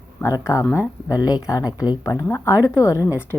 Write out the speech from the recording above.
மறக்காமல் பெல் ஐக்கானை கிளிக் பண்ணுங்கள். அடுத்து ஒரு நெக்ஸ்ட்டு.